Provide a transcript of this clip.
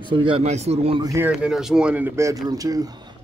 So we got a nice little window here, and then there's one in the bedroom too.